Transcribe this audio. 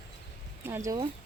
આ જુઓ.